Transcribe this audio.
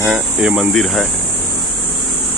हैं, ये मंदिर है।